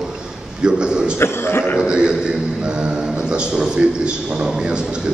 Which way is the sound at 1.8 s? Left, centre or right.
Right.